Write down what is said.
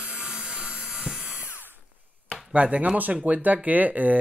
Vale, tengamos en cuenta que